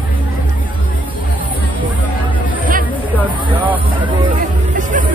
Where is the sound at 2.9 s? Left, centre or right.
Centre.